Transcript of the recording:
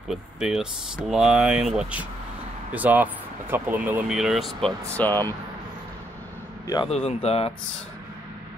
With this line, which is off a couple of millimeters, but yeah, other than that,